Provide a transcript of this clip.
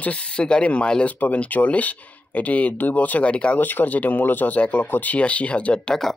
CC গাড়ি, mileage পাবেন 40। এটি 2 বছর গাড়ি কাগজ কর, যেটি মূল্য হচ্ছে 1,86,000 টাকা।